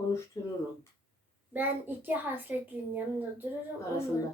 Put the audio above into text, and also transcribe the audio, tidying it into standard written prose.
Konuştururum. Ben iki hasretlinin yanında dururum. Arasında.